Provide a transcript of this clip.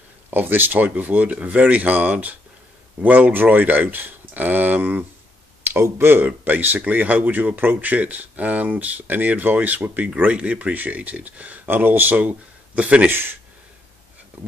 Of this type of wood, very hard, well dried out, oak burr basically. How would you approach it? And any advice would be greatly appreciated. And also the finish.